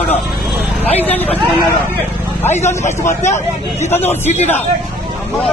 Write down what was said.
5 ఏళ్ళు కష్టపడినాడు. 5 ఏళ్ళు కష్టపడితే ఇతను సీటీనా.